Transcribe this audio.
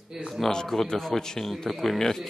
Наш Гурудев очень такой мягкий.